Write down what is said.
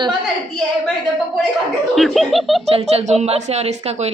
करती है, मैं इधर पकौड़े खा के चल चल जुम्बा से और इसका कोई।